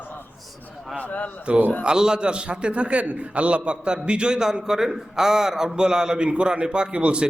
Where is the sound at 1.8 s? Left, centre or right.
Centre.